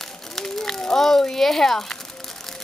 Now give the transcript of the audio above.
Oh yeah.